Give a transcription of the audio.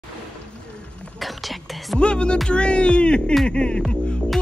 Come check this. Living the dream!